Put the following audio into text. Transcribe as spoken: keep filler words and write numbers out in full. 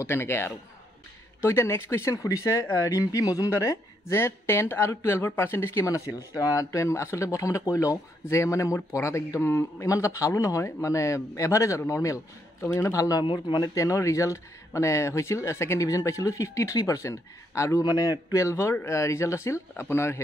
তেনেকৈ আৰু। তো এতিয়া নেক্সট কুৱেশ্যন সুধিছে ৰিম্পী মজুমদাৰে যে টেন্থ আৰু টুৱেলভৰ পাৰ্চেণ্টেজ কিমান আছিল। আচলতে প্ৰথমতে কৈ লওঁ যে মানে মোৰ পঢ়াত একদম ইমান এটা ভালো নহয়, মানে এভাৰেজ আৰু নৰ্মেল, তো মানে ভাল নহয়। মোৰ মানে টেনৰ ৰিজাল্ট মানে হৈছিল, ছেকেণ্ড ডিভিজন পাইছিলোঁ fifty three percent, আৰু মানে টুৱেলভৰ ৰিজাল্ট আছিল আপোনাৰ।